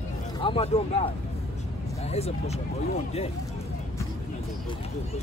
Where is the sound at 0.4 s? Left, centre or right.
Centre.